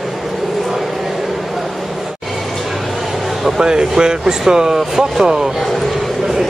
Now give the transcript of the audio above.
Vabbè, questa foto.